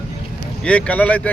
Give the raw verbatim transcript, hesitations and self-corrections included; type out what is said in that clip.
ఏ కళలైతే.